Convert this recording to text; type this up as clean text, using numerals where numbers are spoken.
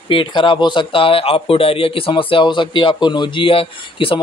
पेट खराब हो सकता है, आपको डायरिया की समस्या हो सकती है, आपको नोजिया की समस्या।